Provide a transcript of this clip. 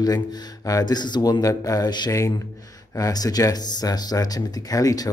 This is the one that Shane suggests that Timothy Kelly took.